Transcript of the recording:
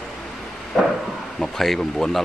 29 ដុ